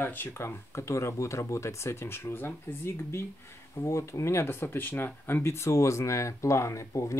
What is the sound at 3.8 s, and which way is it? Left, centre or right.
Speech, left.